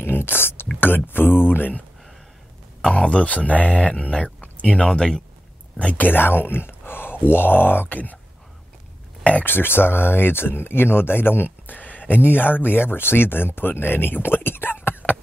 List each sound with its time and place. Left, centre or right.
0.0 s a sound: left
0.7 s speech: left
2.8 s speech: centre
4.8 s speech: centre
5.9 s speech: left
9.4 s speech: left